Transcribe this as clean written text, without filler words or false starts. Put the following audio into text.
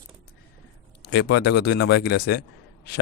এরপর দেখো 2 নম্বর ক্লাসে।